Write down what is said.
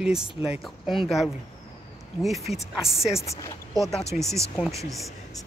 Place like Hungary wey fit access other 26 countries.